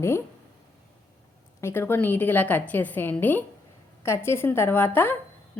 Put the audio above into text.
ఇక్కడ కూడా నీట్గా ఇలా కట్ చేసేయండి. కట్ చేసిన తర్వాత.